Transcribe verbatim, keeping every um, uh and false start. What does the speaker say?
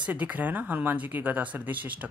से दिख रहे हैं ना हनुमान जी की गदा सदृश।